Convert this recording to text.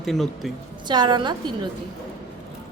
3 রত্তি। 4 আনা 3 রতি।